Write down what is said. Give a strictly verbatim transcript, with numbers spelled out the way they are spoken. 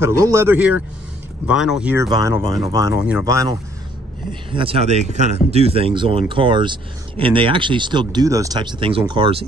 Put a little leather here, vinyl here, vinyl, vinyl, vinyl, you know, vinyl. That's how they kind of do things on cars. And they actually still do those types of things on cars.